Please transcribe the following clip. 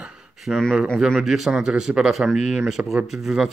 On vient de me dire que ça n'intéressait pas la famille, mais ça pourrait peut-être vous intéresser.